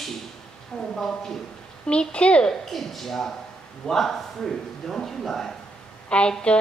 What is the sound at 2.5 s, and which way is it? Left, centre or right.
Speech, centre.